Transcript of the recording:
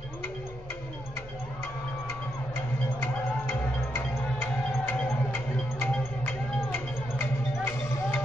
(no speech)